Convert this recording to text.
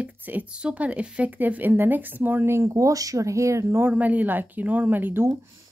It's super effective. In the next morning, wash your hair normally like you normally do.